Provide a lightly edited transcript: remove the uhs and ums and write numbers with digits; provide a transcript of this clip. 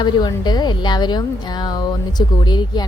എല്ലാവരും ഉണ്ട്. എല്ലാവരും ഒന്നിച്ച് കൂടിയിരിക്കുകയാണ്.